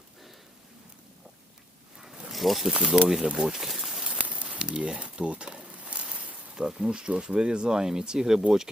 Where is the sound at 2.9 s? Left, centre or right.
Right.